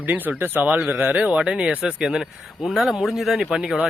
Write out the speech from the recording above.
அப்படின்னு சொல்லிட்டு சவால் விடுறாரு. உடனே எஸ்எஸ்கே வந்து உன்னால முடிஞ்சுதான் நீ பண்ணிக்கோடா.